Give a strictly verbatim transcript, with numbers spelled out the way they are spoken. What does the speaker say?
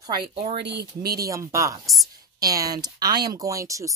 Priority Medium Box. And I am going to